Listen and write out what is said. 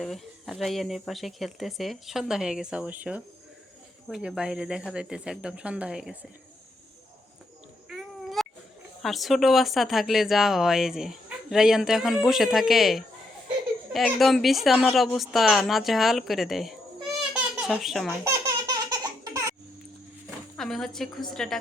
আর রাইয়ানের পাশে খেলতেছে। সন্ধ্যা হয়ে গেছে অবশ্য, ওই যে বাইরে দেখা যাইতেছে একদম সন্ধ্যা হয়ে গেছে। আর ছোট বাচ্চা থাকলে যা হয়, এই যে রাইয়ান তো এখন বসে থাকে, একদম বিছানার অবস্থা নাজেহাল করে দেয় সব সময়। আমি হচ্ছে খুচরা।